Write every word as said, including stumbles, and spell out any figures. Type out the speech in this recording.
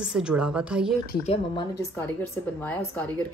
से जुड़ा हुआ था ये, ठीक है। मम्मा ने जिस कारीगर से बनवाया उस कारीगर।